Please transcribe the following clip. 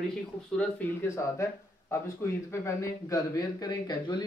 बड़ी ही खूबसूरत फील के साथ है। आप इसको ईद पे पहने, घर वेयर करें, कैजुअली।